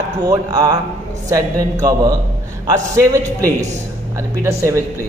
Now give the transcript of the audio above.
Backward a cedar cover, a savage place. I repeat, a savage place.